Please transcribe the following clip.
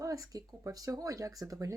Ласки, купа всього, як задовольнити.